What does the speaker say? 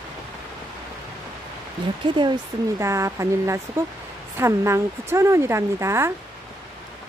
이렇게 되어 있습니다. 바닐라 수국 39,000원이랍니다.